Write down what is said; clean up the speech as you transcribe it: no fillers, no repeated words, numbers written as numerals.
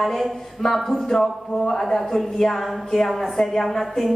Ma purtroppo ha dato il via anche a una serie, a una tendenza.